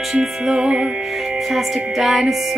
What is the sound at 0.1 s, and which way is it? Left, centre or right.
Music, centre.